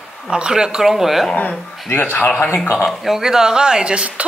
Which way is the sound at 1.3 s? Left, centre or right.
Left.